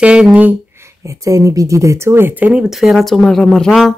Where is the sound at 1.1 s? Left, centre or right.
Right.